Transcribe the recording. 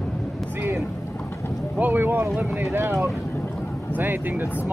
See, and what we want to eliminate out is anything that's small.